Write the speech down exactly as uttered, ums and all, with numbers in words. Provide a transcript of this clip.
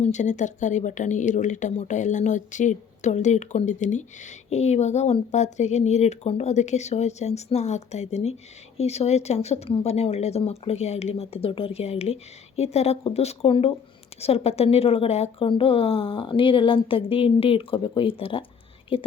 ಮುಂಚೆನೇ ತರಕಾರಿ, ಬಟಾಣಿ, ಈರುಳ್ಳಿ, ಟೊಮೊಟೊ ಎಲ್ಲನೂ ಹಚ್ಚಿ ತೊಳೆದು ಇಟ್ಕೊಂಡಿದ್ದೀನಿ. ಇವಾಗ ಒಂದು ಪಾತ್ರೆಗೆ ನೀರು ಇಟ್ಕೊಂಡು ಅದಕ್ಕೆ ಸೋಯಾ ಚಂಕ್ಸ್ನ ಹಾಕ್ತಾಯಿದ್ದೀನಿ. ಈ ಸೋಯಾ ಚಂಕ್ಸು ತುಂಬಾ ಒಳ್ಳೆಯದು ಮಕ್ಕಳಿಗೆ ಆಗಲಿ ಮತ್ತು ದೊಡ್ಡವ್ರಿಗೆ ಆಗಲಿ. ಈ ಥರ ಕುದಿಸ್ಕೊಂಡು ಸ್ವಲ್ಪ ತಣ್ಣೀರೊಳಗಡೆ ಹಾಕ್ಕೊಂಡು ನೀರೆಲ್ಲ ತೆಗ್ದು ಹಿಂಡಿ ಇಟ್ಕೋಬೇಕು ಈ ಥರ. ಈ.